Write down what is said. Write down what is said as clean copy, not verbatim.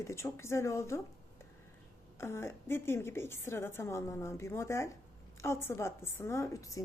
De çok güzel oldu. Dediğim gibi iki sırada tamamlanan bir model. Alt batlısını 3 zincir.